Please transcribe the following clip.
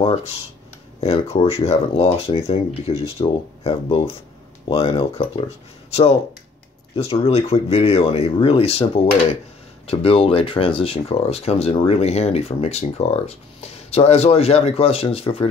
Marks, and of course you haven't lost anything because you still have both Lionel couplers. So just a really quick video on a really simple way to build a transition car. This comes in really handy for mixing cars. So as always, if you have any questions, feel free to